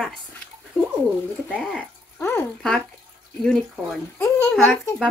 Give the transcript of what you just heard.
Ooh, look at that. Pug unicorn. Pug.